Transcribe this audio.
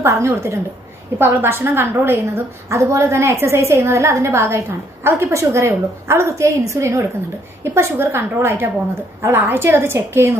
പറഞ്ഞു കൊടുത്തിട്ടുണ്ട്. ഇപ്പൊ അവൾ ഭക്ഷണം കൺട്രോൾ ചെയ്യുന്നതും അതുപോലെ തന്നെ എക്സസൈസ് ചെയ്യുന്നതെല്ലാം അതിന്റെ ഭാഗമായിട്ടാണ്. അവൾക്കിപ്പോൾ ഷുഗറേ ഉള്ളൂ. അവൾ കൃത്യമായി ഇൻസുലിനും എടുക്കുന്നുണ്ട്. ഇപ്പൊ ഷുഗർ കൺട്രോൾ ആയിട്ടാണ് പോകുന്നത്. അവൾ ആഴ്ചയിൽ അത് ചെക്ക് ചെയ്യുന്നു.